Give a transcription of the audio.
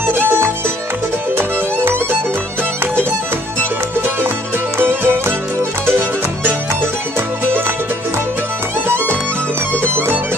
(no speech)